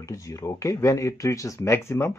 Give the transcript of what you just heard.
to 0. Okay, when it reaches maximum.